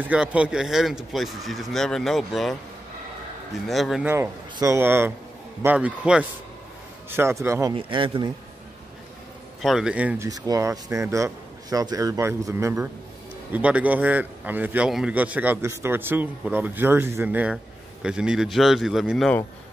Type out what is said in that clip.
Just gotta poke your head into places. You just never know, bro. You never know. So, by request, shout out to the homie Anthony, part of the Energy Squad, stand up. Shout out to everybody who's a member. We about to go ahead. I mean, if y'all want me to go check out this store too, with all the jerseys in there, because you need a jersey, let me know.